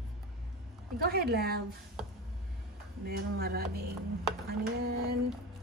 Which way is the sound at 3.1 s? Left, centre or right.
Right.